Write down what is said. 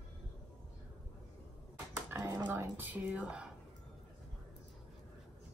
I am going to